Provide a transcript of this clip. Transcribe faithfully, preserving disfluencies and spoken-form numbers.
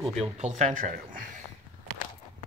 We'll be able to pull the fan shroud out.